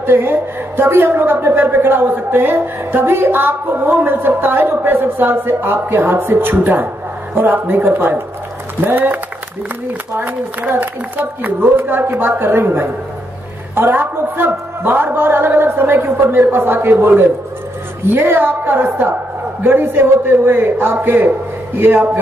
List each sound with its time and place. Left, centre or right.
0.0 s a woman's voice: right